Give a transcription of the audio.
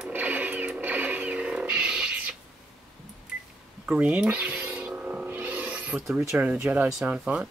Green with the Return of the Jedi sound font.